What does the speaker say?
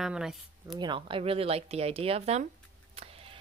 And I really like the idea of them.